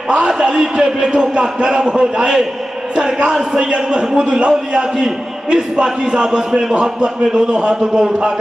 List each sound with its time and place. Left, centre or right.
0.3 s a man's voice: centre